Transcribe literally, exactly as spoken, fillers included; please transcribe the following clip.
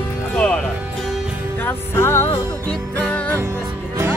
Agora. Cansado de tanto esperar.